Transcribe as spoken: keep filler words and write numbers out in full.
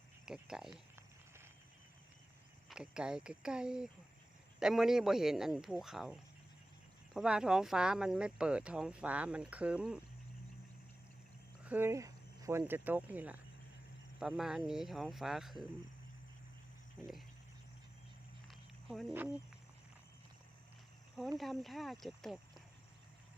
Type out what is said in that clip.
ไกลๆไกลๆไกลๆแต่เมื่อนี้บ่เห็นอันภูเขา เพราะว่าท้องฟ้ามันไม่เปิดท้องฟ้ามันครึ้ม คือฝนจะตกนี่ล่ะ ประมาณนี้ท้องฟ้าครึ้มนี่ฝนฝนทำท่าจะตก